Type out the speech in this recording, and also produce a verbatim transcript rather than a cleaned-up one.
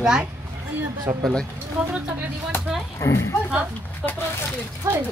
सबैलाई। Cockroach chocolate, you want try? Huh? Cockroach chocolate.